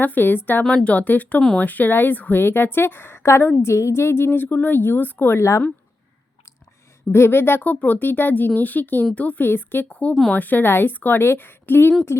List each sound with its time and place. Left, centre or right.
0.0 s speech: left
0.6 s speech: centre
0.9 s a woman's voice: left
7.1 s speech: left
9.9 s speech: centre